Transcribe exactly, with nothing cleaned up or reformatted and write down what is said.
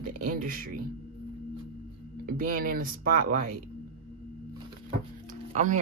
The industry. Being in the spotlight. I'm here.